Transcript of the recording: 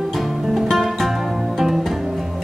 (no speech)